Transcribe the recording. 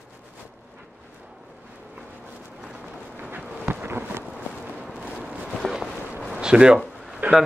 16。那。